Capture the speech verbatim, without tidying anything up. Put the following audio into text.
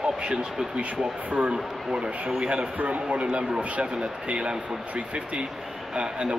Options, but we swap firm orders. So we had a firm order number of seven at K L M for the three fifty, uh, and the